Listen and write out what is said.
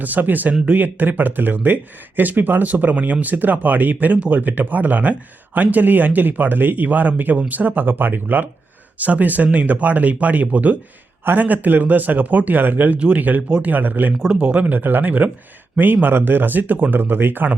Sabesan duet திரைப்படத்திலிருந்து SP Balasubramaniam Chitra பாடி பெரும் புகழ் பெற்ற பாடலான அஞ்சலி அஞ்சலி பாடலை இவ்வாரம் மிகவும் சிறப்பாக பாடியுள்ளார். சபேசன் இந்த பாடலை பாடிய போது அரங்கத்திலிருந்த சக போட்டியாளர்கள், ஜூரிகள், போட்டியாளர்களின் குடும்ப உறவினர்கள் அனைவரும் மெய் மறந்து ரசித்துக் கொண்டிருந்ததை காண.